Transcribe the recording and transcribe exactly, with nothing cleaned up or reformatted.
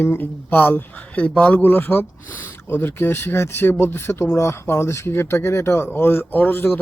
বাল, এই বালগুলো সব ওদেরকে শিখাইতেছে, বলতেছে তোমরা বাংলাদেশ ক্রিকেটটাকে নিয়ে এটা অরাজকতা।